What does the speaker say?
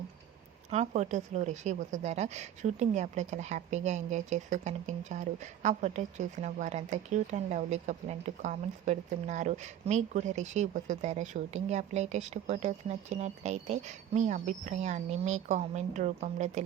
ఆ ఫొటోస్లో రిషి వసుధార షూటింగ్ గ్యాప్లో చాలా హ్యాపీగా ఎంజాయ్ చేస్తూ కనిపించారు. ఆ ఫొటోస్ చూసిన వారంతా cute and lovely couple అంటూ కామెంట్స్ పెడుతున్నారు. మీకు కూడా Rishi Vasudhara shooting gap latest photos నచ్చినట్లయితే మీ అభిప్రాయాన్ని మీ కామెంట్ రూపంలో.